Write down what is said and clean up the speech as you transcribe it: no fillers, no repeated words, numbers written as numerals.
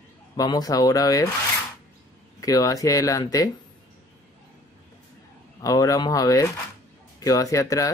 Vamos ahora a ver que va hacia adelante. Ahora vamos a ver que va hacia atrás.